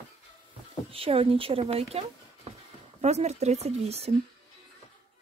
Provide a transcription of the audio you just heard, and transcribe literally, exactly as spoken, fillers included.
Ще одні черевики. Розмір тридцять вісім.